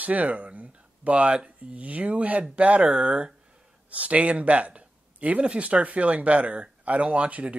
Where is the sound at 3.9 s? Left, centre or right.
Right.